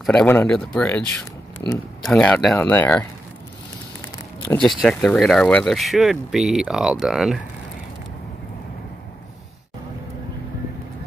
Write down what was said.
But I went under the bridge and hung out down there. And just checked the radar weather. Should be all done.